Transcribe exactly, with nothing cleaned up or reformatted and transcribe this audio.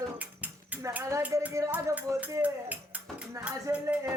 నా దగ్గరికి రాకపోతే నా చెల్లె.